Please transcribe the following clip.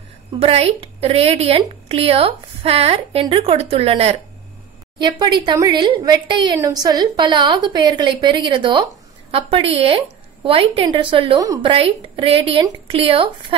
Bright, radiant, clear, fair என்று கொடுத்துள்ளனர். எப்படி தமிழில் வெட்டை என்னும் சொல் பல ஆகு பெயர்களை பெறுகிறதோ அப்படியே ஒயிட் என்ற சொல்லும் bright, radiant, clear,